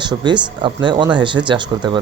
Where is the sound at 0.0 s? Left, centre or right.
Centre.